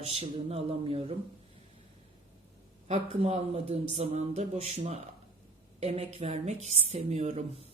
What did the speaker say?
Karşılığını alamıyorum. Hakkımı almadığım zaman da boşuna emek vermek istemiyorum.